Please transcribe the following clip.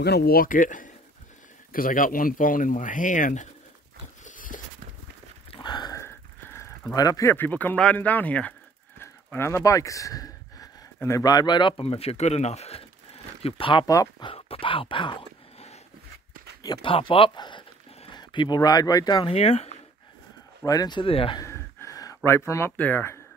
We're gonna walk it because I got one phone in my hand. And right up here, people come riding down here, right on the bikes. And they ride right up them if you're good enough. You pop up, pow, pow. You pop up. People ride right down here, right into there, right from up there.